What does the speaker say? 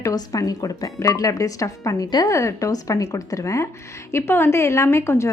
Toast பண்ணி கொடுப்பேன். ப்ரெட்டில் அப்படியே ஸ்டஃப் பண்ணிவிட்டு டோஸ்ட் பண்ணி கொடுத்துருவேன். இப்போ வந்து எல்லாமே கொஞ்சம்.